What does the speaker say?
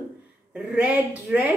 Red, red.